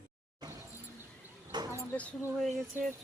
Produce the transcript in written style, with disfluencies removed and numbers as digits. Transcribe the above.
আমাদের শুরু হয়ে গেছে।